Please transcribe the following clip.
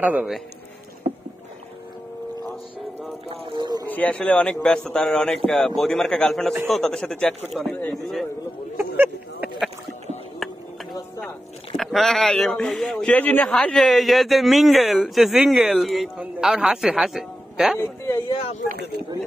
যাবে। সে আসলে অনেক ব্যস্ত, তার অনেক বৌদি মার্কা গার্লফ্রেন্ড আছে তো, তাদের সাথে চ্যাট করতে অনেক বিজি সে। সে শুনে হাসে, সে হচ্ছে মিঙ্গেল, সে সিঙ্গেল, আর হাসে হাসে। হ্যাঁ।